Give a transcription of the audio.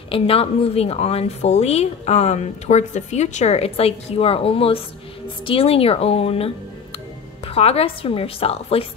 and not moving on fully towards the future, it's like you are almost stealing your own progress from yourself, like